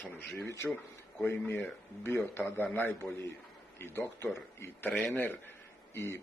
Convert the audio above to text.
Živiću, koji mi je bio tada najbolji i doktor i trener i